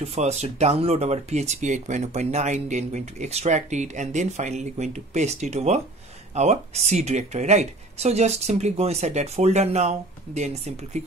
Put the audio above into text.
To first download our PHP 8.0.9, then going to extract it, and then finally going to paste it over our C directory, right? So just simply go inside that folder now, then simply click